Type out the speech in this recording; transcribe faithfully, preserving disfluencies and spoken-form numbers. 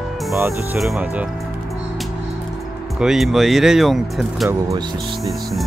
뭐 아주 저렴하죠. 거의 뭐 일회용 텐트라고 보실 수도 있습니다.